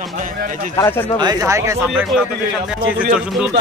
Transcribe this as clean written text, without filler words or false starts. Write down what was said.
Hi guys, আমরা এখন আপনাদের সামনে আছি যে সুন্দর।